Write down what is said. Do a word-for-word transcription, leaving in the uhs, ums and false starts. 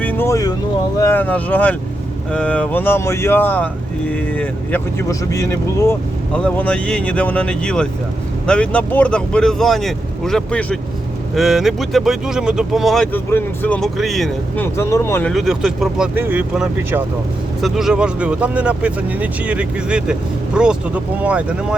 Війною, ну але, на жаль, е, вона моя, і я хотів би, щоб її не було, але вона є, ніде вона не ділася. Навіть на бордах в Березані вже пишуть: е, не будьте байдужими, допомагайте Збройним силам України. Ну, це нормально, люди хтось проплатив і понапечатав. Це дуже важливо. Там не написані нічиї реквізити, просто допомагайте. Немає.